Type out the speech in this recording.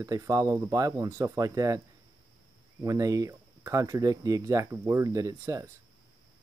That they follow the Bible and stuff like that when they contradict the exact word that it says.